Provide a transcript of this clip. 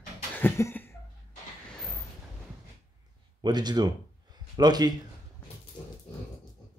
What did you do? Loki?